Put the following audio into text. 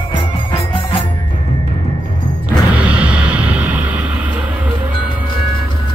(no speech)